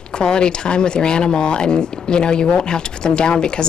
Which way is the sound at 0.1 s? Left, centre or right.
Left.